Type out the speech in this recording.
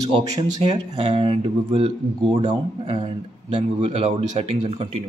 Options here, and we will go down and then we will allow the settings and continue.